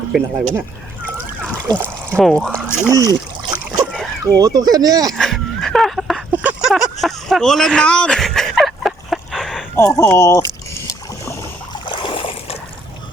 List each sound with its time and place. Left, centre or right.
1.6 s splash: centre
2.1 s speech: centre
2.9 s splash: centre
4.4 s speech: centre
5.1 s a sound: centre
9.7 s speech: centre
11.9 s boat: left